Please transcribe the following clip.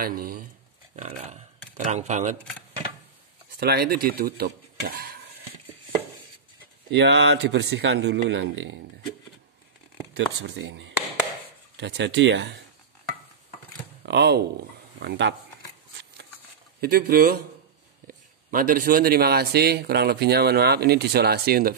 Ini, nah, terang banget. Setelah itu ditutup. Dah. Ya dibersihkan dulu nanti. Tutup seperti ini. Udah jadi ya. Oh, mantap. Itu bro. Matur suwun, terima kasih. Kurang lebihnya mohon maaf. Ini disolasi untuk.